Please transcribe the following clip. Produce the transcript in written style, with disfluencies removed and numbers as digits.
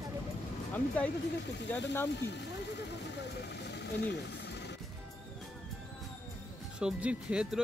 আমি তাই তো জিজ্ঞেস করছি, জায়গাটার নাম কি? এনিওয়ে, সবজির ক্ষেত।